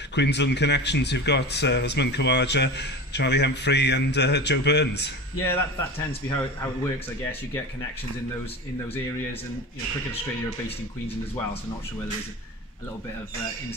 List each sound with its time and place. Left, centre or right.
0.1 s speech: left
5.5 s a man's voice: centre